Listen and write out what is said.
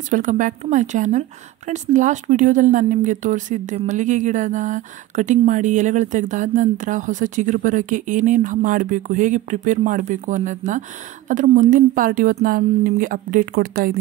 Welcome back to my channel. Friends, last ವಿಡಿಯೋದಲ್ಲಿ ನಾನು ನಿಮಗೆ ತೋರಿಸಿದ್ದೆ ಮಲ್ಲಿಗೆ ಗಿಡನ ಕಟಿಂಗ್ ಮಾಡಿ ಎಲೆಗಳು ತೆಗೆದಾದ ನಂತರ ಹೊಸ ಚಿಗುರು ಬರೋಕ್ಕೆ ಏನೇನು ಮಾಡಬೇಕು, ಹೇಗೆ ಪ್ರಿಪೇರ್ ಮಾಡಬೇಕು ಅನ್ನೋದನ್ನ. ಅದರ ಮುಂದಿನ ಪಾರ್ಟ್ ಇವತ್ತು ನಾನು ನಿಮಗೆ ಅಪ್ಡೇಟ್ ಕೊಡ್ತಾ ಇದ್ದೀನಿ.